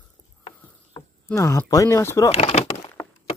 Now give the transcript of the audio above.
Nah, apa ini Mas Bro?